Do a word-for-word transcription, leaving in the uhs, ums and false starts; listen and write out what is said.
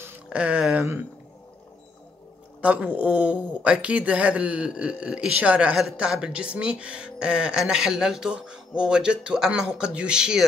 طب وأكيد هذا الإشارة، هذا التعب الجسمي أنا حللته ووجدت أنه قد يشير.